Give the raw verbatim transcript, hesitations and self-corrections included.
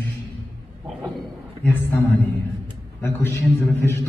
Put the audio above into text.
E a sta maniera la coscienza mi fece.